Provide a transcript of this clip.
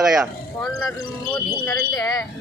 गया? कौन मोदी नरेंद्र है।